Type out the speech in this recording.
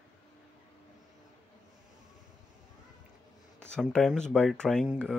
Sometimes by trying